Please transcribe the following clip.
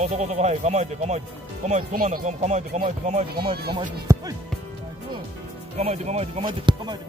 そこそこ、はい、構えて構えて構えて、止まんな、構えて構えて構えて構えて構えて、はい、構えて構えて構えて構えて。